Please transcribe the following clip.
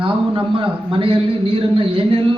ನಾವು ನಮ್ಮ ಮನೆಯಲ್ಲಿ ನೀರನ್ನು ಏನೆಲ್ಲ.